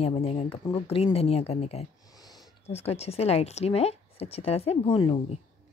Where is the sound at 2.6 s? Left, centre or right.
Left.